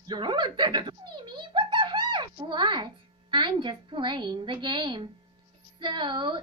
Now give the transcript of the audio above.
You're all dead. Mimi, what the heck? What? I'm just playing the game. So,